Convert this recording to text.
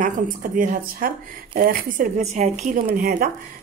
معكم تقدير هذا الشهر. خديت البنات ها كيلو من هذا.